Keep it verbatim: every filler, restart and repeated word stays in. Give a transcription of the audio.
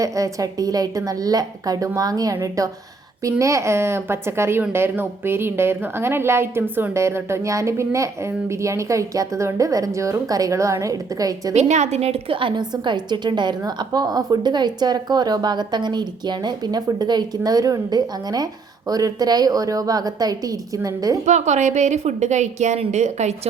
ചട്ടിയിലായിട്ട് നല്ല കടുമാങ്ങയാണ് കേട്ടോ. പിന്നെ പച്ചക്കറിയും ഉണ്ടായിരുന്നു, ഉപ്പേരി ഉണ്ടായിരുന്നു, അങ്ങനെ എല്ലാ ഐറ്റംസും ഉണ്ടായിരുന്നു കേട്ടോ. ഞാൻ പിന്നെ ബിരിയാണി കഴിക്കാത്തത് കൊണ്ട് വെറും ചോറും കറികളുമാണ് എടുത്ത് കഴിച്ചത്. പിന്നെ അതിനിടയ്ക്ക് അനൂസും കഴിച്ചിട്ടുണ്ടായിരുന്നു. അപ്പോൾ ഫുഡ് കഴിച്ചവരൊക്കെ ഓരോ ഭാഗത്ത് അങ്ങനെ ഇരിക്കുകയാണ്. പിന്നെ ഫുഡ് കഴിക്കുന്നവരും ഉണ്ട്. അങ്ങനെ ഓരോരുത്തരായി ഓരോ ഭാഗത്തായിട്ട് ഇരിക്കുന്നുണ്ട്. ഇപ്പോൾ കുറേ പേര് ഫുഡ് കഴിക്കാനുണ്ട്, കഴിച്ചോ.